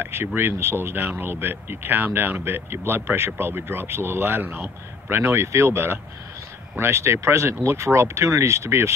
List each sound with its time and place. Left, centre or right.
0.0 s speech: right